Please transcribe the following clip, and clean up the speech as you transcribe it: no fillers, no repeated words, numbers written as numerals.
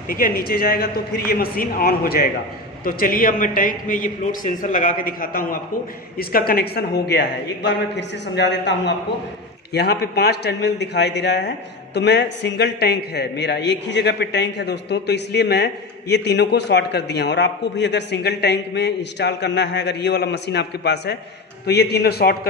ठीक है, नीचे जाएगा तो फिर ये मशीन ऑन हो जाएगा। तो चलिए अब मैं टैंक में ये फ्लोट सेंसर लगा के दिखाता हूँ आपको। इसका कनेक्शन हो गया है। एक बार मैं फिर से समझा देता हूँ आपको। यहाँ पे 5 टर्मिनल दिखाई दे रहा है, तो मैं सिंगल टैंक है मेरा, एक ही जगह पे टैंक है दोस्तों, तो इसलिए मैं ये तीनों को शॉर्ट कर दिया हूँ। और आपको भी अगर सिंगल टैंक में इंस्टॉल करना है, अगर ये वाला मशीन आपके पास है तो ये तीनों शॉर्ट कर।